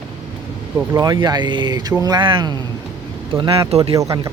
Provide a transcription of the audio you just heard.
พวกล้อใหญ่ช่วงล่าง ตัวหน้าตัวเดียวกันกับ